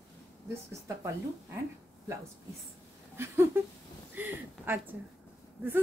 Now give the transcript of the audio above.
This is the pallu and blouse piece. আচ্ছা, this is.